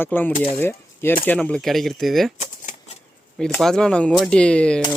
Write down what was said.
வளர்க்கலாம் முடியாது, இயற்கையாக நம்மளுக்கு கிடைக்கிறது இது. இது பார்த்தீங்கன்னா நாங்கள் நோண்டி.